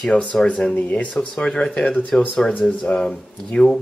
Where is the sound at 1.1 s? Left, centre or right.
Centre.